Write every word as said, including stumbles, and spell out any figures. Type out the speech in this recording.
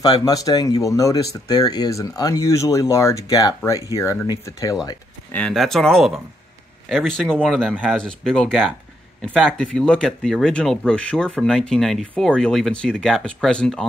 Mustang, you will notice that there is an unusually large gap right here underneath the taillight. And that's on all of them. Every single one of them has this big old gap. In fact, if you look at the original brochure from nineteen ninety-four, you'll even see the gap is present on